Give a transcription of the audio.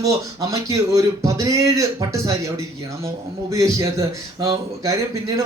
അമ്മയ്ക്ക് ഒരു 17 പട്ട് സാരി അവിടെ ഇരിക്കുകയാണ്. അമ്മ ഉപയോഗിക്കാത്ത കാര്യം പിന്നീട്.